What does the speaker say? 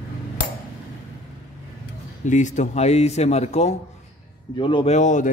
Listo, ahí se marcó. Yo lo veo.